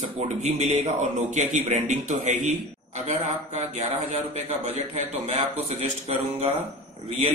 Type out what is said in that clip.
Support भी मिलेगा और नोकिया की ब्रांडिंग तो है ही। अगर आपका 11,000 रुपए का बजट है तो मैं आपको सजेस्ट करूंगा।